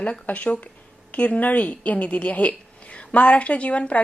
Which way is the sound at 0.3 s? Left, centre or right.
Left.